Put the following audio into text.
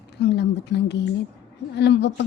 Ang lambot ng gilid. Alam mo ba pag